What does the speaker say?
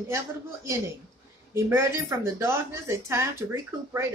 Inevitable ending. Emerging from the darkness, a time to recuperate.